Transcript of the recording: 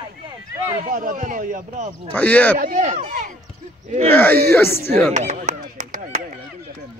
Il-barra Deloja, bravo. Tajjeb. Ej, jestja.